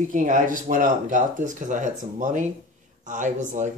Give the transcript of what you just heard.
Speaking, I just went out and got this because I had some money. I was like,